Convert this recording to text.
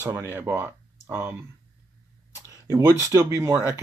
How many I bought. It would still be more